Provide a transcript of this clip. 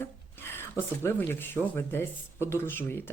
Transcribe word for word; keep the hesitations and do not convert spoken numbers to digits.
Особливо, якщо ви десь подорожуєте.